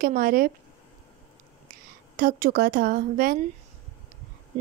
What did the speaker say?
के मारे थक चुका था। व्हेन.